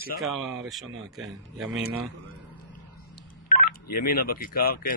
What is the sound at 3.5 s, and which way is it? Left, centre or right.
Speech, left.